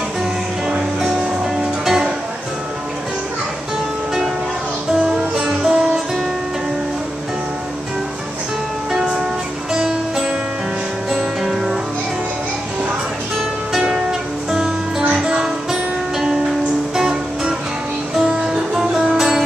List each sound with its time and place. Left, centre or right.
1.4 s music: centre
4.9 s music: centre
8.9 s music: centre
14.5 s music: centre